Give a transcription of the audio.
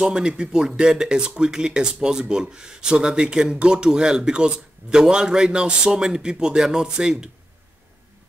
So many people dead as quickly as possible so that they can go to hell, because the world right now, so many people, they are not saved.